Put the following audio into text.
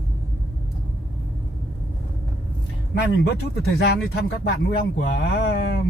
Nay mình bớt chút thời gian đi thăm các bạn nuôi ong của.